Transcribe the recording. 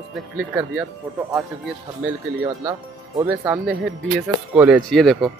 उसने क्लिक कर दिया, फोटो आ चुकी है थंबनेल के लिए मतलब। और मेरे सामने है BSS college, ये देखो।